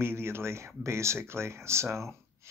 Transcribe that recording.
Immediately, basically. So.